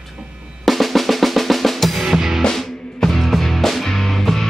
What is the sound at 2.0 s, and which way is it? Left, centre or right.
Music, centre.